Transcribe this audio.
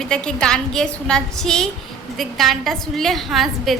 তাকে গান গেয়ে শোনাচ্ছি, যে গানটা শুনলে হাসবে।